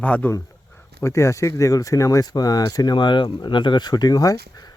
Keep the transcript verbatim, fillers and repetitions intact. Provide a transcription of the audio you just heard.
ভাদুন ঐতিহাসিক, যেগুলো cinema cinema নাটকের শুটিং হয়।